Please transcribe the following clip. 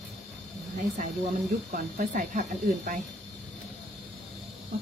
ให้สายบัวมันยุบก่อนค่อยใส่ผักอันอื่นไป